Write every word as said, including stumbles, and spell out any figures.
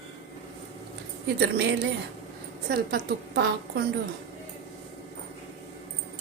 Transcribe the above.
ಇದ್ರ ಮೇಲೆ ಸ್ವಲ್ಪ ತುಪ್ಪ ಹಾಕ್ಕೊಂಡು.